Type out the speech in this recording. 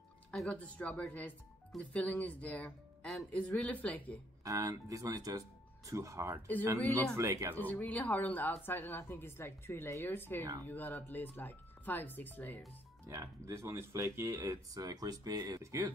I got the strawberry taste. The filling is there and it's really flaky. And this one is just too hard and not flaky at all. It's really hard on the outside, and I think it's like 3 layers. Here you got at least like 5-6 layers. Yeah, this one is flaky, it's crispy, it's good.